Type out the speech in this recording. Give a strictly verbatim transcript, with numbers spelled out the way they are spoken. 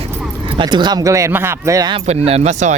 อ่ะทุกคำก็แลนมาหับเลยนะเพิ่นอันมาซอย.